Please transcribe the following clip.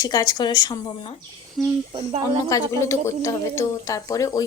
কাজ করা সম্ভব নয়, অন্য কাজগুলো তো করতে হবে। তো তারপরে ওই।